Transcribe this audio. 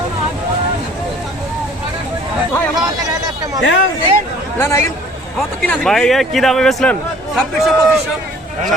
ভাই, এ কি দামে বেচলেন? 2600, 2500।